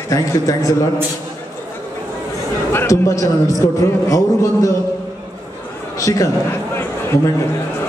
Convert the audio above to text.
Thank you, thanks a lot. ತುಂಬ ಚೆನ್ನಾಗಿ ನಡೆಸ್ಕೊಟ್ರು. ಅವ್ರಿಗೊಂದು ಶ್ರೀಕಾಂತ್ ಮೊಮೆಂಟ್.